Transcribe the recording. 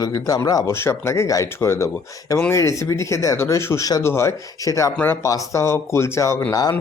কিন্তু আমরা অবশ্যই আপনাকে গাইড করে দেবো। এবং এই রেসিপিটি খেতে এতটাই সুস্বাদু হয়, সেটা আপনারা পাস্তা হোক, কুলচা হোক, নান।